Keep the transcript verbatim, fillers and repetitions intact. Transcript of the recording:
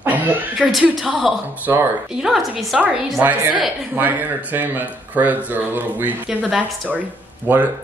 I'm, You're too tall. I'm sorry. You don't have to be sorry, you just my have to sit. My entertainment creds are a little weak. Give the backstory. What?